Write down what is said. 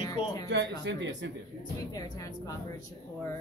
Cynthia. To be fair, Terence Crawford, Shakur.